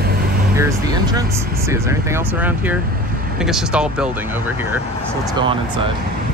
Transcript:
Here's the entrance. Let's see, is there anything else around here? I think it's just all building over here. So let's go on inside.